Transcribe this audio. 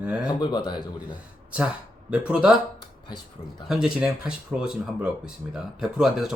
환불 받아야죠, 우리는. 자, 몇 프로다? 80%입니다. 현재 진행 80% 지금 환불받고 있습니다. 100% 안 돼서.